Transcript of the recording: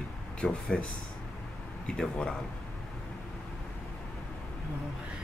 que o fez e devorá-lo.